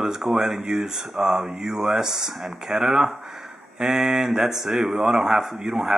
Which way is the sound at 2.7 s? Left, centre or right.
Right.